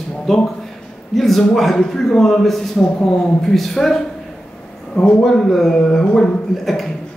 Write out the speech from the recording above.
Donc يلزم واحد le plus grand investissement qu'on puisse faire هو الأكل.